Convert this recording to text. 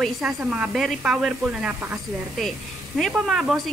Isa sa mga very powerful na napakaswerte. Ngayon po mga bossing,